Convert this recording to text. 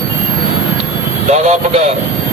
దాదాపుగా.